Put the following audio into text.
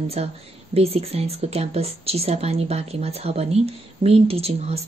हुन्छ। बेसिक साइन्सको क्याम्पस चिसापानी बाँकेमा छ भने मेन टिचिङ।